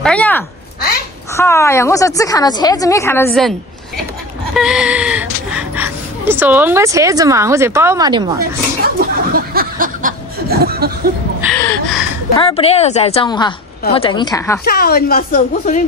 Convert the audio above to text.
二娘，哎，哈呀，我说只看到车子没看到人。你坐我车子嘛，我这宝马的嘛。二不得再找我哈，我再给你看哈。吓你妈死！我说你。